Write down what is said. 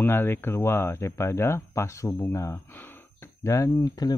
Mengalir keluar daripada pasu bunga. Dan.